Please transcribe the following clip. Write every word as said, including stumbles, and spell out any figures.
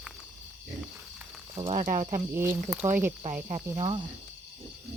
เพราะว่าเราทำเองคือค่อยเห็ดไปค่ะพี่น้อง